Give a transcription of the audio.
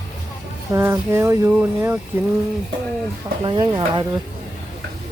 หาแนวอยู่แนวกิน โอ้ ผักนางยังหลายเลย